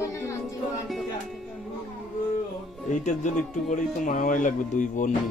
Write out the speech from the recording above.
এইটার জন্য একটু পরেই তো মারামারি লাগবে দুই বোন মিলে।